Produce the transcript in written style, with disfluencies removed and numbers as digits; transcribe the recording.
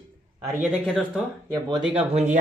और ये देखिए दोस्तों, ये बोदी का भुंजिया।